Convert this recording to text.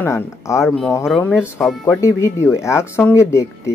আর মহরমের সবকটি ভিডিও একসঙ্গে দেখতে।